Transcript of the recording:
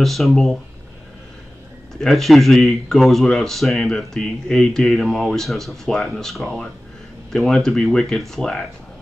Symbol. That usually goes without saying that the Adatum always has a flatness, call it. They want it to be wicked flat.